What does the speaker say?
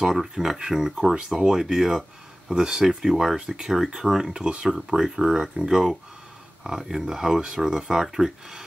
Soldered connection. Of course, the whole idea of the safety wire is to carry current until the circuit breaker can go in the house or the factory.